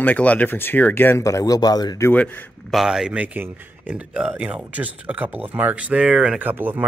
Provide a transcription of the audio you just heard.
Make a lot of difference here again, but I will bother to do it by making, you know, just a couple of marks there and a couple of marks.